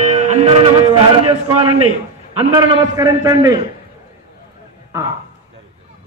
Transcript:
అందరూ నమస్కారం చేసుకోవాలండి. అందరూ నమస్కరించండి.